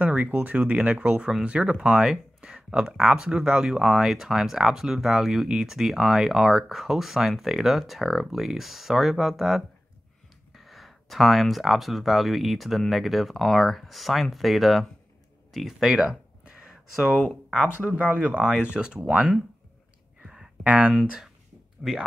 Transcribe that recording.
Than or equal to the integral from 0 to pi of absolute value I times absolute value e to the I r cosine theta, terribly sorry about that, times absolute value e to the negative r sine theta d theta. So absolute value of I is just 1, and the